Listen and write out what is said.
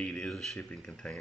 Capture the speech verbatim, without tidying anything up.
Is a shipping container.